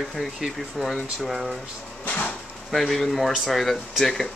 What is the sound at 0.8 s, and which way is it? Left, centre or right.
Speech, centre.